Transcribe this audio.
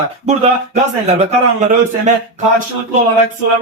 Burada Gazneliler ve Karahanlıları ÖSYM karşılıklı olarak sorabilir.